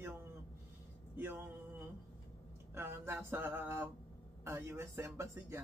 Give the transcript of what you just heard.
Yung nasa US Embassy dyan.